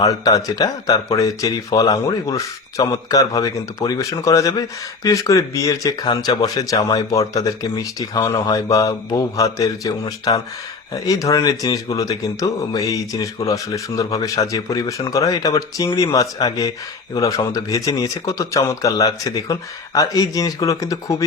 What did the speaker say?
মালটা যেটা, তারপরে চেরি ফল, আঙুর, এগুলো চমৎকারভাবে কিন্তু পরিবেশন করা যাবে। বিশেষ করে বিয়ের যে খাঞ্চা বসে, জামাই বর তাদেরকে মিষ্টি খাওয়ানো হয় বা বউ ভাতের যে অনুষ্ঠান, এই ধরনের জিনিসগুলোতে কিন্তু এই জিনিসগুলো আসলে সুন্দরভাবে সাজিয়ে পরিবেশন করা হয়। এটা আবার চিংড়ি মাছ আগে এগুলো সম্ভবত ভেজে নিয়েছে, কত চমৎকার লাগছে দেখুন। আর এই জিনিসগুলো কিন্তু খুবই।